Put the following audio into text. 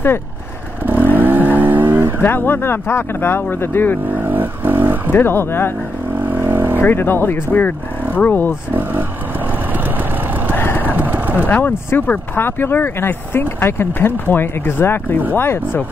It. That one that I'm talking about where the dude did all that, created all these weird rules, that one's super popular, and I think I can pinpoint exactly why it's so